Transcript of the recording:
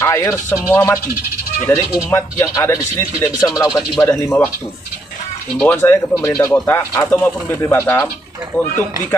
Air semua mati. Jadi umat yang ada di sini tidak bisa melakukan ibadah 5 waktu. Himbauan saya ke pemerintah kota atau maupun BP Batam untuk di.